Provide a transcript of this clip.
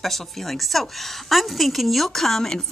Special feeling. So I'm thinking you'll come and